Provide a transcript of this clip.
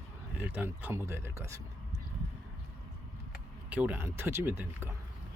일단 파묻어야 될 것 같습니다. 겨울에 안 터지면 되니까.